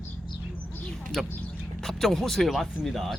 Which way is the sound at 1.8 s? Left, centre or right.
Centre.